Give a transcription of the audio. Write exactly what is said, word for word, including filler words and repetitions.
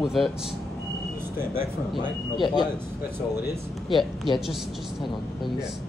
With it. Just stand back from it, mate, and it'll Yeah, yeah, yeah. close. That's all it is. Yeah, yeah. Just, just hang on, please.